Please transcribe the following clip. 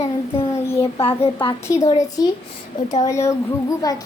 তো পাখি ধরেছি, ওটা হলো ঘুঘু পাখি।